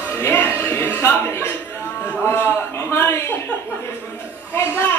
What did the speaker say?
Yeah, it's company. Honey. Hey,